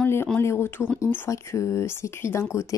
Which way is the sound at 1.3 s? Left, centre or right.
Left.